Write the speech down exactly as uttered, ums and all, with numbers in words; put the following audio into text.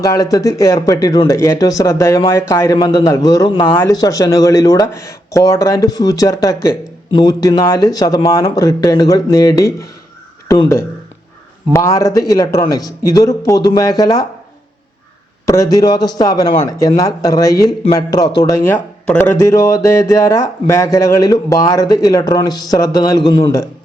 പങ്കാളിത്തത്തിൽ ഏർപ്പെട്ടിട്ടുണ്ട്. ഏറ്റവും ശ്രദ്ധേയമായ കാര്യമെന്തെന്നാൽ, വെറും നാല് സെഷനുകളിലൂടെ quadrant future tech നൂറ്റിനാല് ശതമാനം റിട്ടേണുകൾ നേടിയിട്ടുണ്ട്. ഭാരത് ഇലക്ട്രോണിക്സ്. ഇതൊരു പൊതുമേഖല പ്രതിരോധ സ്ഥാപനമാണ്. എന്നാൽ റെയിൽ, മെട്രോ തുടങ്ങിയ പ്രതിരോധേതര മേഖലകളിലും ഭാരത് ഇലക്ട്രോണിക്സ് ശ്രദ്ധ നൽകുന്നുണ്ട്.